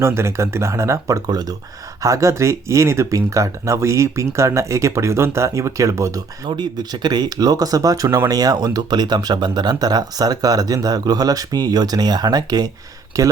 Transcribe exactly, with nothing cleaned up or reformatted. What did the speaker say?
ಹನ್ನೊಂದನೇ ಕಂತಿನ ಹಣನ ಪಡ್ಕೊಳ್ಳೋದು. ಹಾಗಾದರೆ ಏನಿದು ಪಿಂಕ್ ಕಾರ್ಡ್, ನಾವು ಈ ಪಿಂಕ್ ಕಾರ್ಡ್ನ ಹೇಗೆ ಪಡೆಯೋದು ಅಂತ ನೀವು ಕೇಳ್ಬೋದು. ನೋಡಿ ವೀಕ್ಷಕರೇ, ಲೋಕಸಭಾ ಚುನಾವಣೆಯ ಒಂದು ಫಲಿತಾಂಶ ಬಂದ ನಂತರ ಸರ್ಕಾರದಿಂದ ಗೃಹಲಕ್ಷ್ಮಿ ಯೋಜನೆಯ ಹಣಕ್ಕೆ.